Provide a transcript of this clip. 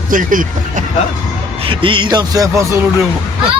Ha? İyi idam sehpası olur diyorum.